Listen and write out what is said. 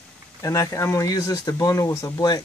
And I'm going to use this to bundle with a black